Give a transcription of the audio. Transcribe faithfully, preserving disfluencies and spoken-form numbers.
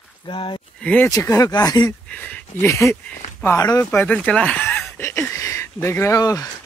Guys ये चक्कर guys, ये पहाड़ों में पैदल चला, देख रहे हो।